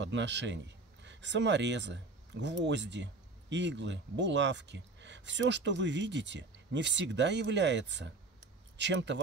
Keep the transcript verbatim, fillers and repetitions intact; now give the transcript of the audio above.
Подношений. Саморезы, гвозди, иглы, булавки. Все, что вы видите, не всегда является чем-то.